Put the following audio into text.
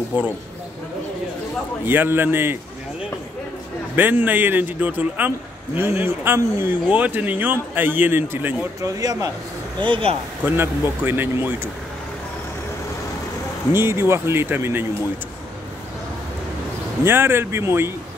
Boroom Yàlla ne benn yenenti dootul am, ñun ñu am ñuy woote ni ñoom ay yenenti lañu. Otro día más. Venga. Kon nag mbokk yi, nañ moytu ñii di wax lii tamit, nañu moytu. Ñaareel bi mooy.